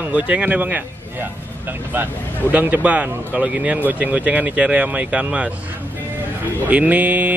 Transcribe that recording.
Gocengan ya bang ya? Iya, udang ceban. Udang ceban. Kalau ginian goceng-gocengan dicari sama ikan mas. Ini.